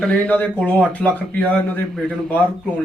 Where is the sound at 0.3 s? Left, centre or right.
Left.